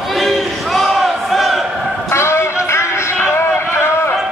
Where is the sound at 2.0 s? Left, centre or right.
Left.